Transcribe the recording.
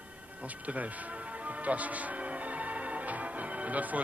Als bedrijf. Fantastisch. En dat voor